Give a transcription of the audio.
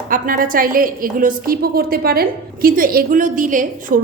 আপনারা চাইলে এগুলো স্কিপও করতে পারেন, কিন্তু এগুলো দিলে সরু।